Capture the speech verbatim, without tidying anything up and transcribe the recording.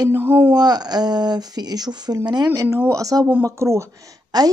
ان هو آه، في يشوف في المنام ان هو اصابه مكروه، اي.